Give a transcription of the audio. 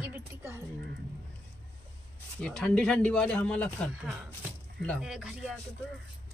ये बिट्टी का है। ये ठंडी ठंडी वाले हम अलग करते हैं। हाँ। लाओ। ये घरिया के दो।